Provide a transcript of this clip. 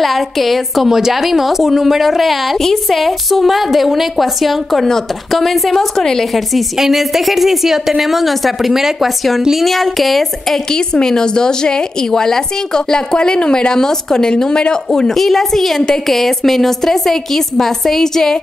Que es, como ya vimos, un número real, y C, suma de una ecuación con otra. Comencemos con el ejercicio. En este ejercicio tenemos nuestra primera ecuación lineal, que es x menos 2y igual a 5, la cual enumeramos con el número 1. Y la siguiente, que es menos 3x más 6y